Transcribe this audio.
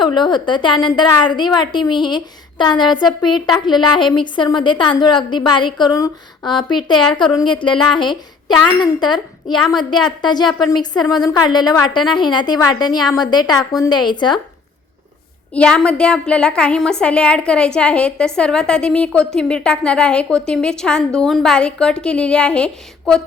ठेवलं होतं. त्यानंतर अर्धी वाटी मी हे तांदळाचं पीठ टाकलेलं आहे. मिक्सरमध्ये तांदूळ अगदी बारीक करून पीठ तयार करून घेतलेलं आहे. त्यानंतर यामध्ये आत्ता जे आपण मिक्सरमधून काढलेलं वाटण आहे ना, ते वाटण यामध्ये टाकून द्यायचं. यामध्ये आपल्याला काही मसाले ॲड करायचे आहेत. तर सर्वात आधी मी कोथिंबीर टाकणार आहे. कोथिंबीर छान धुवून बारीक कट केलेली आहे.